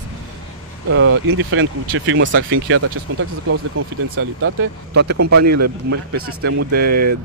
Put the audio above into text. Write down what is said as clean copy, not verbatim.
Indiferent cu ce firmă s-ar fi încheiat acest contract, este clauză de confidențialitate. Toate companiile merg pe sistemul de